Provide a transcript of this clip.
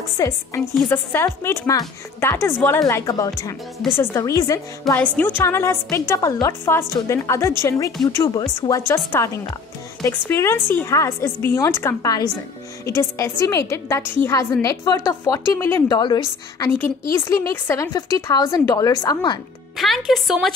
Success and he is a self-made man. That is what I like about him. This is the reason why his new channel has picked up a lot faster than other generic YouTubers who are just starting up. The experience he has is beyond comparison. It is estimated that he has a net worth of $40 million and he can easily make $750,000 a month. Thank you so much.